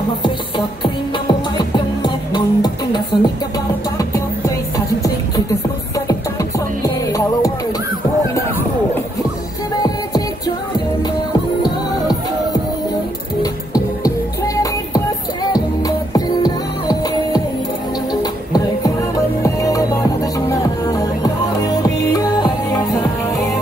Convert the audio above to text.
My face so clean, 너무 말끔해. 문 밖에 나서니까 바로 바뀌어 face. 사진 찍힐 때 smooth하게 딴청해. Hello world, this is boy next door. 집에 지쳐갈 맘은 없어. 24/7 멋진 나를 날 가만 내버려두지 마. I will be your ideal time.